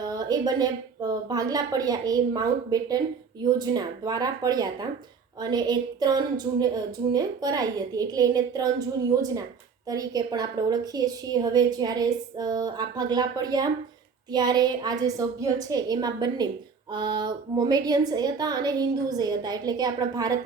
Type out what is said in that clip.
એ બંને ભાગલા પડ્યા એ માઉન્ટ બેટન યોજના દ્વારા પડ્યા હતા અને એ 3 જૂને કરાઈ હતી, એટલે એને 3 જૂન યોજના તરીકે પણ આપણે ઓળખીએ છીએ. હવે જ્યારે આ ભાગલા પડ્યા ત્યારે આ જે સભ્ય છે એમાં બંને મોમેડિયન્સ હતા અને હિન્દુઝ હતા, એટલે કે આપણા ભારત.